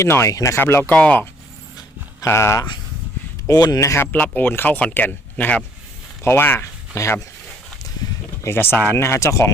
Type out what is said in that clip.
ดหน่อยนะครับ แล้วก็ โอนนะครับ รับโอนเข้าขอนแก่นนะครับ เพราะว่านะครับ เอกสารนะฮะเจ้าของ